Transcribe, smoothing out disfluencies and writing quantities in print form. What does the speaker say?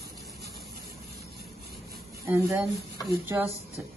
And then you just